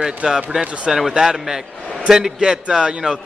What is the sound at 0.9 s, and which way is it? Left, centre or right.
A man's voice, centre.